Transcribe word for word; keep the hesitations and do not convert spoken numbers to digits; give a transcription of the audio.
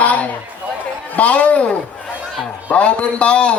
เบา เบาเป็นเบา